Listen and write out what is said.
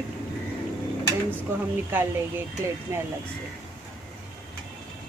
Then इसको हम निकाल लेंगे एक प्लेट में अलग से।